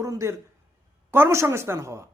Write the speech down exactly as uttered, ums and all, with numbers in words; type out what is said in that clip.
তরুণদের কর্মসংস্থান হওয়া।